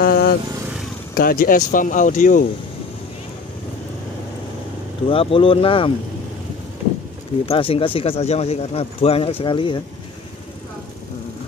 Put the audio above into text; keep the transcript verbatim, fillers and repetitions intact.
K J S Farm Audio dua puluh enam. Kita singkat-singkat saja masih karena banyak sekali ya.